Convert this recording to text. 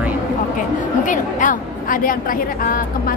Oke, mungkin El ada yang terakhir.